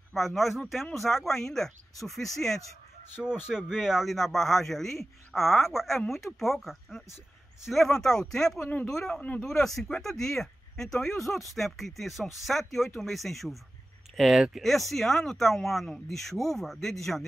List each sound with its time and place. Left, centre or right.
0.1 s a man's voice: centre
3.4 s a man's voice: centre
9.1 s speech: left
9.4 s a man's voice: centre